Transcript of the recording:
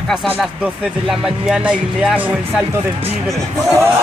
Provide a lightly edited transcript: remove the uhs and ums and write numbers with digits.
Casa a las 12 de la mañana y le hago el salto del tigre.